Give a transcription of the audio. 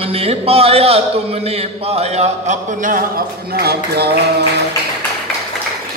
हमने पाया तुमने पाया अपना अपना प्यार।